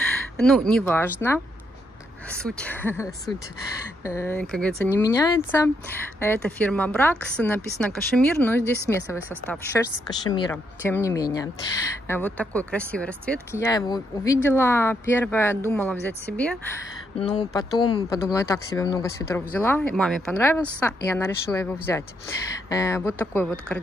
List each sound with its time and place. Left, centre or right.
0.4 s speech: centre
2.2 s speech: centre